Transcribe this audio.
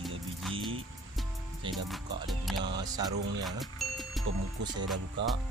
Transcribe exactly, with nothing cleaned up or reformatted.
Tiga biji. Saya dah buka dia punya sarung ni, ha. Pembungkus saya dah buka.